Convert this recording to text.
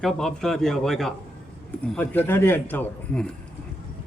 ಮಾಂಸಾಹಾರಿ ಅವಾಗ ಆ ಜನರೇ ಅಂತವರು.